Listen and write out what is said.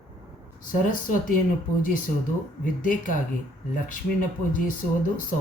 ಸರಸ್ವತಿಯನ್ನು ಪೂಜಿಸುವುದು ವಿದ್ಯೆಗಾಗಿ, ಲಕ್ಷ್ಮಿಯನ್ನು ಪೂಜಿಸುವುದು.